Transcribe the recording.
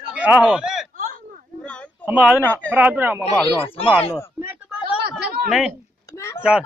آہو۔ حماد نا، فرہاد نا، حماد نوں، حماد نوں۔ نہیں، چل۔